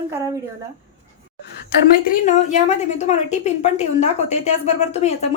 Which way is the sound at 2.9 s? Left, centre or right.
Left.